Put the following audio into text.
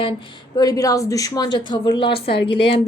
böyle biraz düşmanca tavırlar sergileyen.